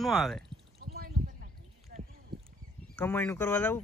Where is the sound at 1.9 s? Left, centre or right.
Right.